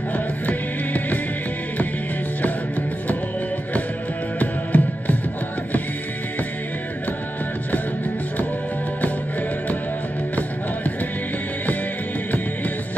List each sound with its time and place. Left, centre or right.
0.1 s music: left
4.4 s music: left